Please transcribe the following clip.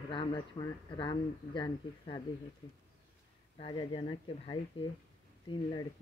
राम लक्ष्मण राम जानकी के शादी होथे। राजा जनक के भाई के तीन लड़की।